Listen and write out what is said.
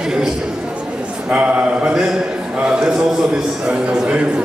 But then there's also this very.